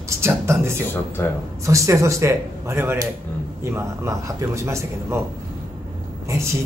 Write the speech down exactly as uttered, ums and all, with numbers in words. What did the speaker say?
来ちゃったんですよ。来ちゃったよ。そしてそして我々、うん、今、まあ、発表もしましたけども、ね、シー